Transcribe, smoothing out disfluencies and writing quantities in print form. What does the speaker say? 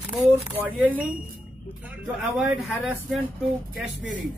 More cordially to avoid harassment to Kashmiri.